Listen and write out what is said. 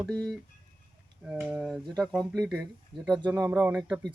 যেটা কমপ্লিটের, যেটার জন্য আমরা অনেকটা।